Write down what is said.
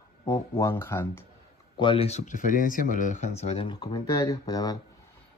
o one hand. ¿Cuál es su preferencia? Me lo dejan saber en los comentarios para ver.